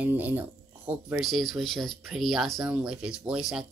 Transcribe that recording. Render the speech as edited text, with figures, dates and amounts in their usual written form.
In Hulk versus, which was pretty awesome with his voice acting.